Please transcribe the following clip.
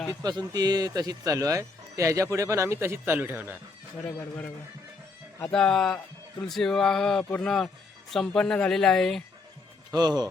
तिथपासून ती तशीच चालू आहे. त्याच्या पुढे पण आम्ही तशीच चालू ठेवणार. बरोबर. आता तुलसी विवाह पूर्ण संपन्न झालेला आहे. हो.